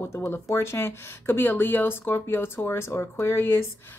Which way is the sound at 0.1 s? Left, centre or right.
Left.